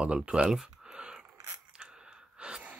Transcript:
Model 12.